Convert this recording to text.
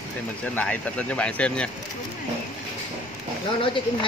Thì mình sẽ nại thịt lên cho bạn xem nha. Nói chứ cũng hay.